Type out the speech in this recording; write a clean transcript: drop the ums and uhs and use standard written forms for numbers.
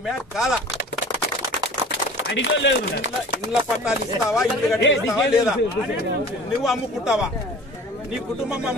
కాదా? ఇండ్ల పట్టాలు ఇస్తావా? ఇల్లు కట్టిస్తావా లేదా? నువ్వు అమ్ముకుంటావా? నీ కుటుంబం?